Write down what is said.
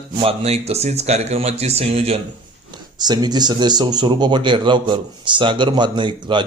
मादनाईक तसेच कार्यक्रमाचे संयोजन समिती सदस्य स्वरूपा पाटील यड्रावकर, सागर मादनाईक, राजू.